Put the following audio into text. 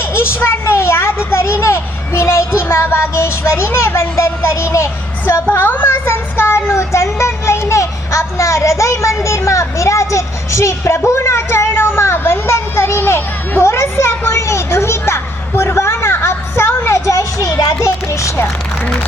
ઈશ્વરને યાદ કરીને, વિનયથી મા વાગેશ્વરીને વંદન કરીને, સ્વભાવમાં સંસ્કારનું ચંદન લઈને, આપના હૃદય મંદિરમાં બિરાજિત શ્રી પ્રભુના ચરણોમાં વંદન કરીને, ગોરસિયા કુળની દુહિતા પૂર્વાના આપ સૌને જય શ્રી રાધે કૃષ્ણ.